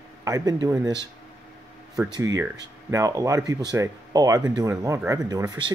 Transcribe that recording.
I've been doing this for 2 years. Now, a lot of people say, oh, I've been doing it longer. I've been doing it for 6